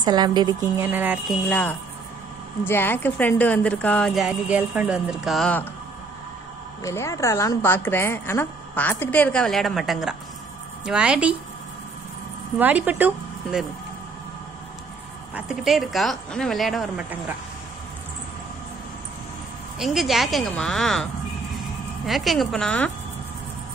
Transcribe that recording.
எல்லாம் எப்படி இருக்கீங்க? நல்லா இருக்கீங்களா? ஜாக்கு ஃப்ரெண்டு வந்திருக்கா, jack girl friend வந்திருக்கா. விளையாடுறாளான்னு பார்க்குறேன், ஆனால் பார்த்துக்கிட்டே இருக்கா, விளையாட மாட்டேங்கிறா. வாடி வாடி பட்டு இந்த பார்த்துக்கிட்டே இருக்கா, ஆனால் விளையாட வர மாட்டேங்கிறா. எங்கே ஜாக்? எங்கம்மா ஜாக் எங்கே போனா?